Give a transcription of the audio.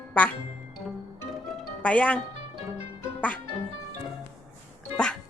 ไป ไปยัง ไป ไป